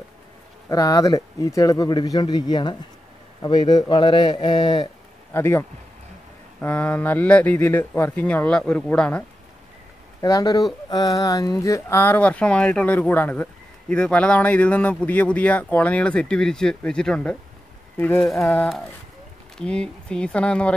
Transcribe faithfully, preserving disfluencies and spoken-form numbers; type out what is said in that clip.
റാതൽ ഈച്ചകളിപ്പോൾ പിടിപ്പിച്ചുകൊണ്ടിരിക്കുകയാണ്. അപ്പോൾ ഇത് വളരെ അധികം നല്ല രീതിയിൽ വർക്കിംഗ് ഉള്ള ഒരു കൂടാണ്. ഏതാണ്ടൊരു അഞ്ച് ആറ് വർഷമായിട്ടുള്ളൊരു കൂടാണിത്. ഇത് പലതവണ ഇതിൽ നിന്ന് പുതിയ പുതിയ കോളനികൾ സെറ്റ് വിരിച്ച് വെച്ചിട്ടുണ്ട്. ഇത് ഈ സീസൺ എന്ന് പറയുന്നത്.